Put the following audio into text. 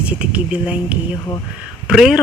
Ці такі біленькі його.